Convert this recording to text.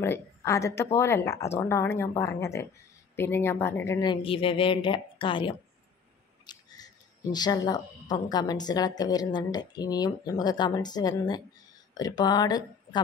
നമ്മൾ ആദ്യത്തെ പോലല്ല, അതുകൊണ്ടാണ് ഞാൻ പറഞ്ഞത്. പിന്നെ ഞാൻ പറഞ്ഞിട്ടുണ്ട് ഗിവ് എവേന്റെ കാര്യം. ഇൻഷാ അല്ലാ ഇപ്പം കമൻസുകളൊക്കെ വരുന്നുണ്ട്. ഇനിയും നമുക്ക് കമൻസ് വന്ന് ഒരുപാട്.